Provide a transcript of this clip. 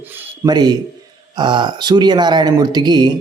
మరి సూర్యనారాయణమూర్తికి.